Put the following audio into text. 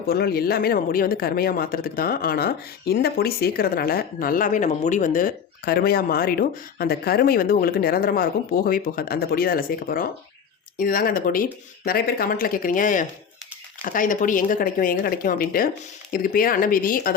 பொருள் எல்லாமே நம்ம முடியை வந்து கருமையாக மாற்றுறதுக்கு தான். ஆனால் இந்த பொடி சேர்க்கறதுனால நல்லாவே நம்ம முடி வந்து கருமையாக மாறிடும். அந்த கருமை வந்து உங்களுக்கு நிரந்தரமாக இருக்கும், போகவே போகாது. அந்த பொடியை அதில் சேர்க்க போகிறோம். இதுதாங்க அந்த பொடி. நிறைய பேர் கமெண்ட்டில் கேட்குறீங்க, அக்கா இந்த பொடி எங்கே கிடைக்கும் எங்கே கிடைக்கும் அப்படின்ட்டு. இதுக்கு பேர் அன்னபேதி.